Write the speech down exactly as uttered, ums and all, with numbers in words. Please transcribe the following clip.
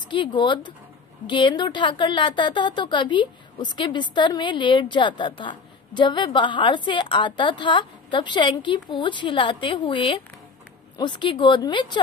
उसकी गोद गेंद उठाकर लाता था तो कभी उसके बिस्तर में लेट जाता था। जब वह बाहर से आता था तब शैंकी पूंछ हिलाते हुए उसकी गोद में।